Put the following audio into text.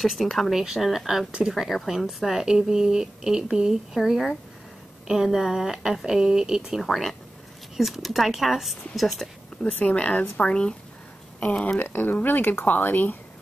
Interesting combination of two different airplanes, the AV-8B Harrier and the FA-18 Hornet. He's die-cast just the same as Barney and really good quality.